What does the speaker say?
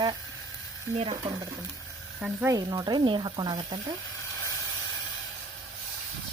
ನೀರು ಹಾಕ್ಕೊಂಡು ಬಿಡ್ತೀನಿ ಫ್ರೆಂಡ್ಸ. ಈಗ ನೋಡ್ರಿ, ನೀರು ಹಾಕ್ಕೊಂಡಾಗತ್ತೇನೆ ರೀ.